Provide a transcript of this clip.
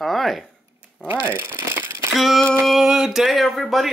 Hi. Hi. Good day, everybody.